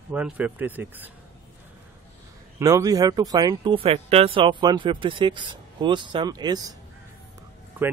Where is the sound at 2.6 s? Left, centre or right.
Centre.